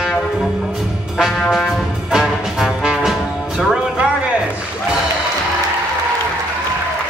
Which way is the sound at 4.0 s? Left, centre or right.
Centre.